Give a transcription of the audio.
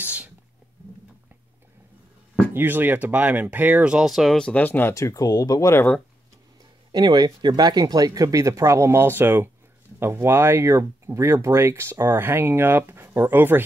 Usually you have to buy them in pairs also, so that's not too cool, but whatever. Anyway, your backing plate could be the problem also of why your rear brakes are hanging up or overheating.